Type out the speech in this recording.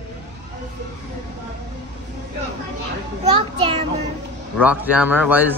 Rock Jammer. Rock Jammer? Why is